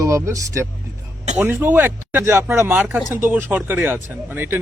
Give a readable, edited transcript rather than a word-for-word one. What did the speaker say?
ভাবে স্টেপ নিতে হবে। অনিশবাবু, একটা যে আপনারা মার খাচ্ছেন তবু সরকারে আছেন, মানে এটা।